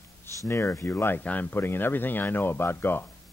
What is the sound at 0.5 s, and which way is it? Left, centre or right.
Speech, left.